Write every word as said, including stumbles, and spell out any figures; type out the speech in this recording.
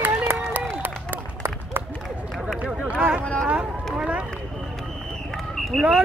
Allez, allez. Ah, ah, voilà. הוא לא.